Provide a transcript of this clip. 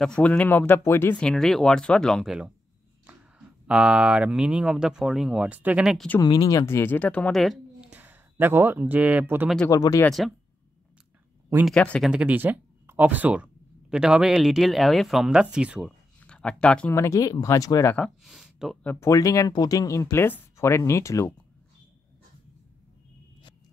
The full name of the poet is Henry Wadsworth Longfellow. R meaning of the following words, তো এখানে কিছু meaning জানতে চেয়েছি। এটা তোমাদের দেখো যে প্রথমে যে গল্পটি আছে উইন্ড ক্যাপ, সেখান থেকে দিয়েছে। অফশোর, তো এটা হবে a little away from the seashore. R tucking মানে কি? ভাঁজ করে রাখা। তো folding and putting in place for a neat look.